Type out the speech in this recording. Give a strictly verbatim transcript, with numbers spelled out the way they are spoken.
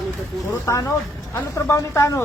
Puro tanod. Ano trabaho ni tanod?